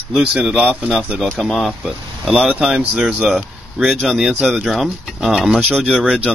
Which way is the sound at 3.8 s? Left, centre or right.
Centre.